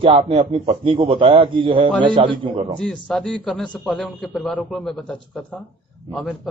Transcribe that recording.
क्या आपने अपनी पत्नी को बताया कि जो है मैं शादी क्यों कर रहा हूँ? जी, शादी करने से पहले उनके परिवारों को मैं बता चुका था और मेरी।